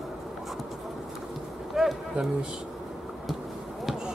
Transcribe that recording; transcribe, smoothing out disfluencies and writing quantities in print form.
Dennis.